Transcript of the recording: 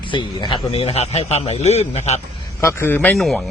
4 นะครับ ตัวนี้นะครับ ให้ความไหลลื่นนะครับ ก็คือไม่หน่วง